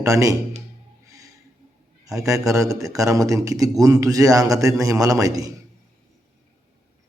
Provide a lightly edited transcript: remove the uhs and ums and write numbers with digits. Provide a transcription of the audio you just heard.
फुटाणे काय काय करामतीन किती गुण तुझे अंगात आहेत ना हे मला माहिती.